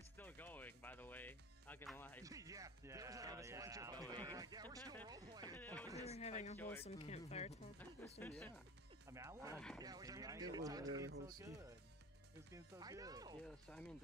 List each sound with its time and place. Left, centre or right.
0.2 s music: centre
2.2 s speech: centre
5.5 s speech: centre
6.0 s speech: left
7.8 s speech: centre
9.1 s speech: centre
13.5 s speech: centre